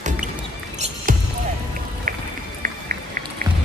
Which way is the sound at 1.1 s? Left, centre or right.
Right.